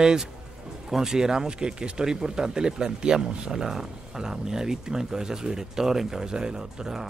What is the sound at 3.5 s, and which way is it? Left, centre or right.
Speech, centre.